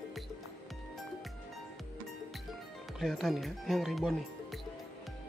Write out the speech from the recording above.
Kelihatan ya, ini yang ribbon nih.